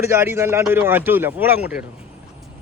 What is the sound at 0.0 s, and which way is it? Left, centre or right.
Speech, centre.